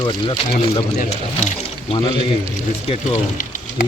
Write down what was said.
ಅವರಿಂದ ಸ್ಕೂಲಿಂದ ಬಂದಿದ್ದಾರೆ. ಮನೇಲಿ ಬಿಸ್ಕೆಟು.